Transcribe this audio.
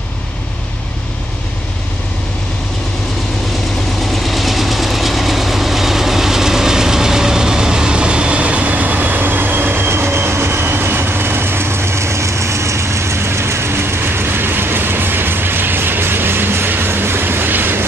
(no speech)